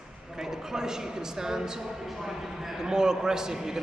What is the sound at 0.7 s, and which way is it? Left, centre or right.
A man's voice, centre.